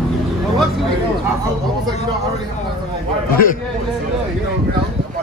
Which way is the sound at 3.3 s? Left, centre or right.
Left.